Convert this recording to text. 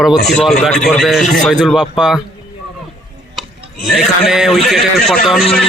পরবর্তী ball bat করবে সৈদুল বাপ্পা। এখানে উইকেটের পতন।